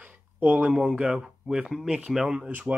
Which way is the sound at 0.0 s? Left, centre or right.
Right.